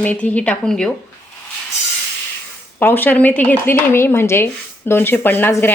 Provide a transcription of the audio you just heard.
मेथीही टाकून घेऊ. पावशेर मेथी घेतलेली मी, म्हणजे 250 ग्रॅम.